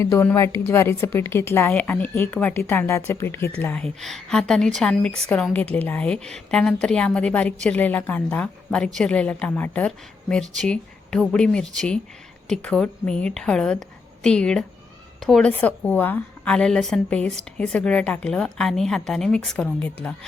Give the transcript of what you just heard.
2 वाटी ज्वारीचं पीठ घेतलं आहे आणि 1 वाटी तांदळाचं पीठ घेतलं आहे. हाताने छान मिक्स करून घेतलेलं आहे. त्यानंतर यामध्ये बारीक चिरलेला कांदा, बारीक चिरलेला टमाटर, मिरची, ढोबळी मिरची, तिखट, मीठ, हळद, तीळ, थोडंसं ओवा, आलं लसूण पेस्ट हे सगळं टाकलं आणि हाताने मिक्स करून घेतलं.